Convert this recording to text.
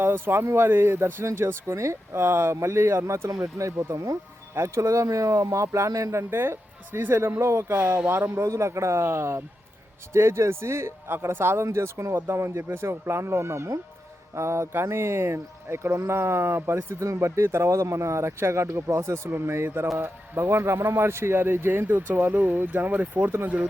స్వామివారి దర్శనం చేసుకొని మళ్ళీ అరుణాచలం రిటర్న్ అయిపోతాము. యాక్చువల్గా మేము మా ప్లాన్ ఏంటంటే శ్రీశైలంలో ఒక వారం రోజులు అక్కడ స్టే చేసి అక్కడ సాధన చేసుకుని వద్దామని చెప్పేసి ఒక ప్లాన్లో ఉన్నాము. కానీ ఇక్కడ ఉన్న పరిస్థితులను బట్టి తర్వాత మన రక్షాఘాటుకు ప్రాసెస్లు ఉన్నాయి. తర్వాత భగవాన్ రమణ మహర్షి గారి జయంతి ఉత్సవాలు జనవరి 4న జరుగుతాయి.